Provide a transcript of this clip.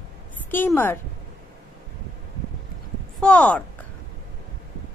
Skimmer, fork.